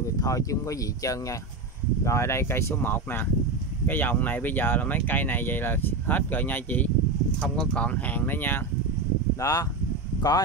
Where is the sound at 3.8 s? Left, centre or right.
Left.